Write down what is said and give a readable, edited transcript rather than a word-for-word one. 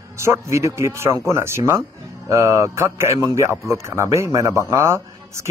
Short video clips-rangko na·simang cut ka·emingde upload ka·nabe, maina bang·a.